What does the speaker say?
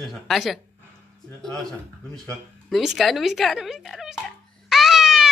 Așa. Așa, nu mișca. Nu mișca, nu mișca, nu mișca, nu mișca.